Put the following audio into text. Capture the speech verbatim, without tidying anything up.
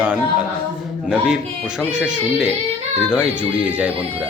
নবীর প্রশংসা শুনলে হৃদয় জুড়িয়ে যায় বন্ধুরা।